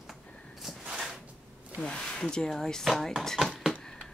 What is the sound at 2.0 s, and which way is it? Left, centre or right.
Speech, centre.